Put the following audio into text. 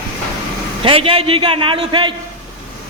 ફેંક જીગા, નાડું ફેંક.